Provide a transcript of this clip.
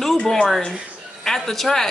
Newborn at the track.